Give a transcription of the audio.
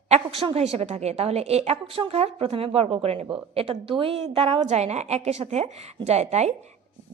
একক সংখ্যা হিসেবে থাকে। তাহলে এই একক সংখ্যার প্রথমে বর্গ করে নেব। এটা 2 দ্বারাও যায় না, একের সাথে যায়, তাই।